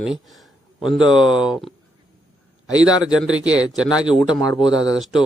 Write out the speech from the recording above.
ಒಂದು 5-6 ಜನರಿಗೆ ಚೆನ್ನಾಗಿ ಊಟ ಮಾಡಬಹುದಾದಷ್ಟು.